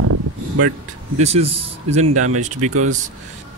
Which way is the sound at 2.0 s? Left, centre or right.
Right.